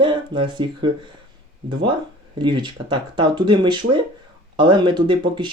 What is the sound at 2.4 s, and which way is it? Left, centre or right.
Speech, centre.